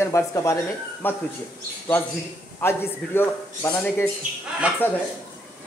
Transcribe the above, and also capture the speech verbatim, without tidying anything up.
Birds के बारे में मत पूछिए। तो आज आज इस वीडियो बनाने के मकसद है।